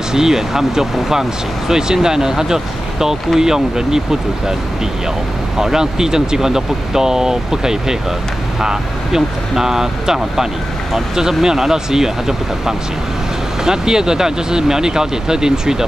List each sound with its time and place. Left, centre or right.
0.1 s speech: centre
1.7 s speech: right
5.6 s speech: centre